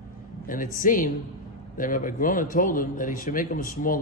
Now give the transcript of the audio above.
And it seemed that Rabbi Groner told him that he should make him a small